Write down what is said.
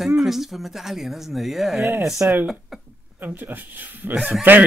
St. Christopher Medallion, hasn't he? Yeah. Yeah, so it's a very